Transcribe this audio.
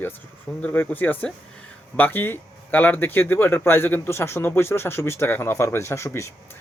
আছে, সুন্দর করে কুচি আছে। বাকি কালার দেখিয়ে দেবো। এটার প্রাইসও কিন্তু 790 ছিল, 720 টাকা এখন অফার প্রাইস 720।